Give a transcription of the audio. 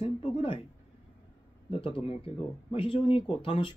歩ぐらいだったと思うけど、まあ、非常にこう楽し